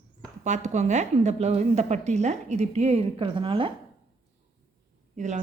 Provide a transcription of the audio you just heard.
பார்த்துக்கோங்க, இந்த பட்டியில் இது இப்படியே இருக்கிறதுனால இதில்.